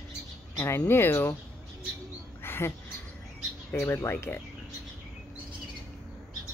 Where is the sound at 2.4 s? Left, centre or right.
Left.